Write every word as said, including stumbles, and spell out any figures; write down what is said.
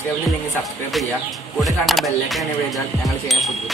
Subscribe ഇല്ലെങ്കിൽ subscribe ചെയ്യുക. കൂടെ കാണുന്ന bell icon enable ചെയ്താൽ ഞങ്ങൾ ചെയ്യുന്ന പുതിയ.